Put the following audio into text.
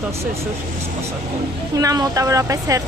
10-ը այսօր սպասարկում։ Հիմա մոտավորապես հերթ։